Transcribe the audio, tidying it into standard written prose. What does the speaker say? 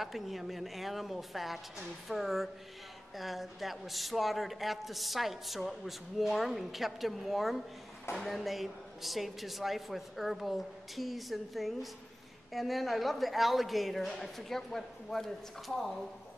Wrapping him in animal fat and fur that was slaughtered at the site, so it was warm and kept him warm. And then they saved his life with herbal teas and things. And then I love the alligator. I forget what it's called.